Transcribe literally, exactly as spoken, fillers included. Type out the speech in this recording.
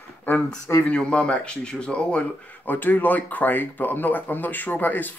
And even your mum actually, she was like, "Oh, I, I do like Craig, but I'm not I'm not sure about his